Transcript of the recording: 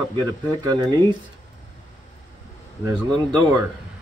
Get a pick underneath, and there's a little door.